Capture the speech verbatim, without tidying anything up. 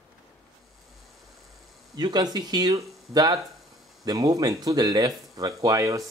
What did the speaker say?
You can see here that the movement to the left requires